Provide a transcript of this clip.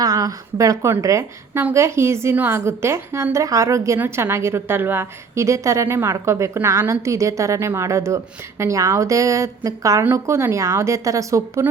ಬೆಳ್ಕೊಂಡ್ರೆ ನಮಗೆ ಈಸಿನೂ ಆಗುತ್ತೆ, ಅಂದರೆ ಆರೋಗ್ಯನೂ ಚೆನ್ನಾಗಿರುತ್ತಲ್ವ. ಇದೇ ಥರನೇ ಮಾಡ್ಕೋಬೇಕು. ನಾನಂತೂ ಇದೇ ಥರನೇ ಮಾಡೋದು. ನಾನು ಯಾವುದೇ ಕಾರಣಕ್ಕೂ ನಾನು ಯಾವುದೇ ಥರ ಸೊಪ್ಪನ್ನು.